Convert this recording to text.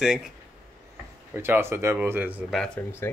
Sink, which also doubles as a bathroom sink.